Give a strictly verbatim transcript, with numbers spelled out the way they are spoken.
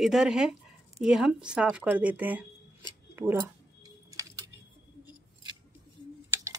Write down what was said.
इधर है ये हम साफ़ कर देते हैं पूरा।